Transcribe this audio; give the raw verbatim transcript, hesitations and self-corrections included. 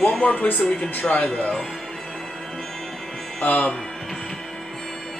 One more place that we can try, though. Um.